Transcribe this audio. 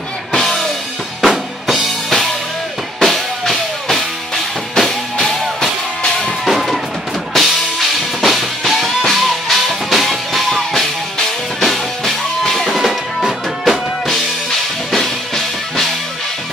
(no speech)